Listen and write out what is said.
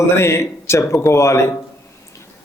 చెప్పుకోవాలి.